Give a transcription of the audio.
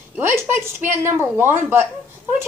You would expect this to be at number 1, but let me